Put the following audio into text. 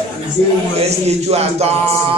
Est-ce que tu attends?